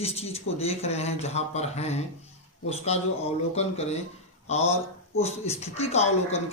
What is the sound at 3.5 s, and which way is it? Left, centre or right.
Speech, centre.